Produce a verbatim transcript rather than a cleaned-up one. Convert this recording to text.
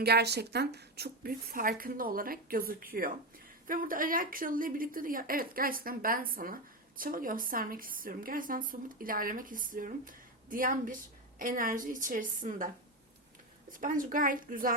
Gerçekten çok büyük farkında olarak gözüküyor. Ve burada Ariel Kralı ile birlikte de ya, evet gerçekten ben sana çaba göstermek istiyorum. Gerçekten somut ilerlemek istiyorum diyen bir enerji içerisinde. Bence gayet güzel.